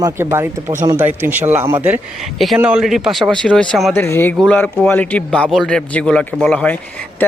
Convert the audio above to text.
আমাকে বাড়িতে পৌঁছানোর দায়িত্ব ইনশাল্লাহ আমাদের। এখানে অলরেডি পাশাপাশি রয়েছে আমাদের regular quality bubble rap, যেগুলোকে বলা হয়।